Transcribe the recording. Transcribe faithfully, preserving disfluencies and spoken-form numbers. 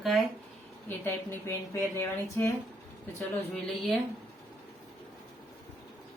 શકાય એ ટાઈપની પેન્ટ પેર રહેવાની છે. તો ચલો જોઈ લઈએ.